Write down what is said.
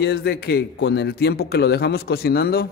Es de que con el tiempo que lo dejamos cocinando,